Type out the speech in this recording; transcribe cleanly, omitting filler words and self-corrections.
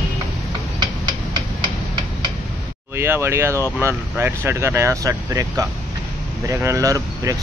भैया बढ़िया। तो अपना राइट साइड का नया सेट ब्रेक का, ब्रेक नल्लर ब्रेक।